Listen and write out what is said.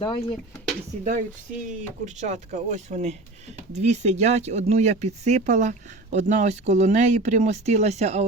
І сідають всі її курчатка. Ось вони. Дві сидять, одну я підсипала, одна ось коло неї примостилася, а